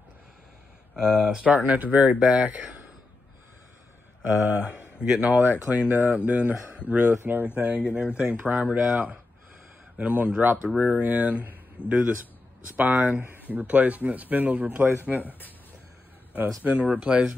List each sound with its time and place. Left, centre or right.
0.9 s speech: centre; by 2.9 s right
4.5 s speech: right
7.2 s speech: right
11.8 s speech: left
12.7 s speech: right
15.2 s speech: left
16.6 s speech: right